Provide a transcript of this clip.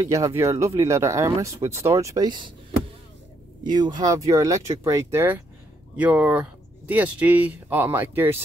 You have your lovely leather armrest with storage space. You have your electric brake there, your DSG automatic gear.